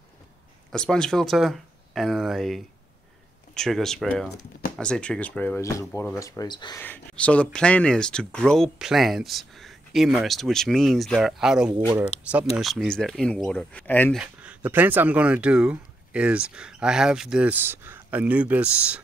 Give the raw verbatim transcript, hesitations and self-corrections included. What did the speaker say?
A sponge filter and a trigger sprayer. I say trigger sprayer, but it's just a bottle that sprays. So the plan is to grow plants immersed, which means they're out of water. Submerged means they're in water. And the plants I'm gonna do is I have this Anubias.